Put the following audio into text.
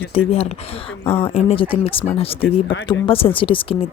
ಹಚ್ತೀವಿ, ಎಣ್ಣೆ ಜೊತೆ ಮಿಕ್ಸ್ ಮಾಡಿ ಹಚ್ತೀವಿ. ಬಟ್ ತುಂಬ ಸೆನ್ಸಿಟಿವ್ ಸ್ಕಿನ್.